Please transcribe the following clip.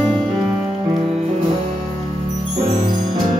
(no speech)